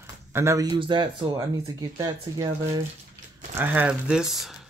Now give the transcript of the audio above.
I never used that, so I need to get that together. I have this.